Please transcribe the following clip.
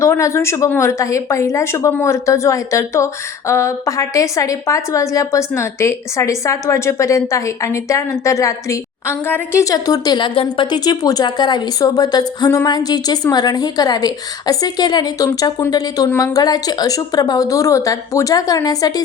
दोन अजून शुभ मुहूर्त आहे. पहिला शुभ मुहूर्त जो आहे तर तो पहाटे 5:30 वाजल्यापासून ते 7:30 वाजेपर्यंत आहे आणि त्यानंतर रात्री अंगारकी चतुर्थीला गणपतीची पूजा करावी, सोबतच हनुमानजीचे स्मरणही करावे. असे केल्याने तुमच्या कुंडलीतून मंगळाचे अशुभ प्रभाव दूर होतात. पूजा करण्यासाठी.